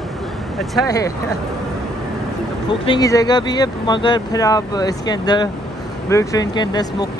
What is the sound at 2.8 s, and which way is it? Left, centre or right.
Speech, centre.